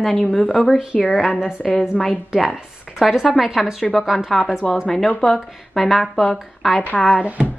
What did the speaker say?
And then you move over here and this is my desk. So I just have my chemistry book on top as well as my notebook, my MacBook, iPad,